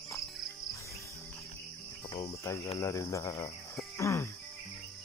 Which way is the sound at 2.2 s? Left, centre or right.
Left.